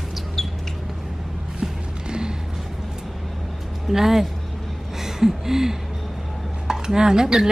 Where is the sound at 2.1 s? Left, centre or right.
Right.